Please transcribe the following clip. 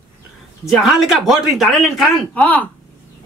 ᱡᱟᱦᱟᱸ ᱞᱮᱠᱟ ᱵᱷᱳᱴ ᱨᱤᱧ ᱫᱟᱲᱮ ᱞᱮᱱᱠᱷᱟᱱ, ᱦᱚᱸ᱾